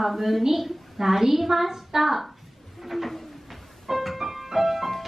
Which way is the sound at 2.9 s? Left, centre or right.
Centre.